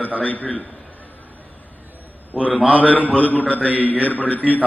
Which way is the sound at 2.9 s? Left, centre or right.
Left.